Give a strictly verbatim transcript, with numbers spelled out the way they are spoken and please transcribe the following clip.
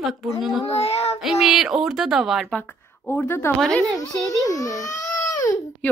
Bak burnunu. Emir orada da var bak. Orada da var. Anne bir şey diyeyim mi?